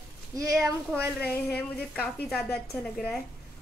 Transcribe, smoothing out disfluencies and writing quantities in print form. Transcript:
ये हम खोल रहे हैं, मुझे काफ़ी ज़्यादा अच्छा लग रहा है।